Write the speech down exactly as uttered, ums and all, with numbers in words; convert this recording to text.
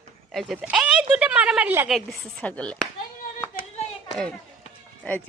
এই যে এই দুটো মারামারি লাগাই দিচ্ছে ছাগলে। এই, এই যে।